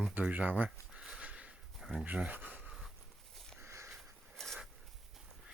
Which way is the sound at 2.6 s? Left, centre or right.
Centre.